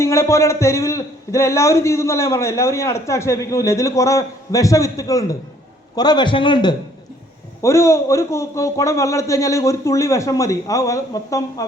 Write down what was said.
നിങ്ങളെ പോലെയുള്ള തെരുവിൽ ഇതിലെല്ലാവരും ചെയ്തു എന്നല്ല ഞാൻ പറഞ്ഞത്. എല്ലാവരും ഞാൻ അടച്ചാക്ഷേപിക്കുന്നില്ല. ഇതിൽ കുറേ വിഷവിത്തുക്കളുണ്ട്, കുറേ വിഷങ്ങളുണ്ട്. ഒരു കുടം വെള്ളം എടുത്തു കഴിഞ്ഞാൽ ഒരു തുള്ളി വിഷം മതി, ആ മൊത്തം.